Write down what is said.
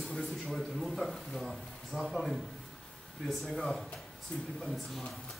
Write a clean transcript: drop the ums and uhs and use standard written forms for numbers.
Iskoristit ću ovaj trenutak da zahvalim prije svega svim pripadnicima.